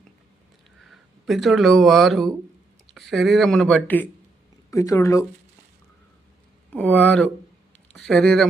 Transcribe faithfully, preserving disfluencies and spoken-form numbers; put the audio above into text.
పితరులు వారు శరీరమును బట్టి పితరులు వారు శరీరం.